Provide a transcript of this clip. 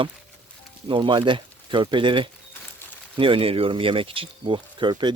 Normalde körpeleri ne öneriyorum yemek için? Bu körpe.